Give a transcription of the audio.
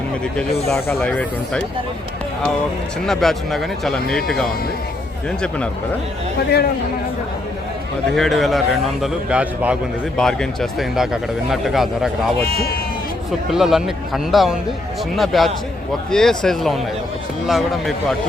8 కేజీల దాకా live weight ఉంటాయి. ఒక చిన్న బ్యాచ్ ఉన్నా కానీ చాలా నీట్గా ఉంది. ఏం చెప్పినారు కదా? 17,200. బ్యాచ్ బాగుంది ఇది. బార్గెన్ చేస్తే ఇందాక అక్కడ విన్నట్టుగా ఆ ధరకు రావచ్చు. సో పిల్లలన్నీ కండా ఉంది, చిన్న బ్యాచ్, ఒకే సైజులో ఉన్నాయి. ఒక పిల్ల కూడా మీకు అటు.